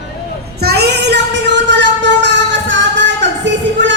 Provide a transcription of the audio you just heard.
Sa ilang minuto lang po, mga kasama, magsisimula.